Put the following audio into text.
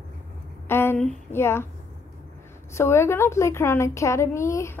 And yeah, so we're gonna play Crown Academy.